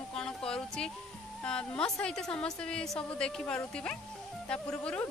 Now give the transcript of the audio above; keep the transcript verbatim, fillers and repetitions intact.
କ'ଣ କରୁଛି, ମୋ ସହିତ ସମସ୍ତେ ବି ସବୁ ଦେଖିପାରୁଥିବେ। ତା ପୂର୍ବରୁ।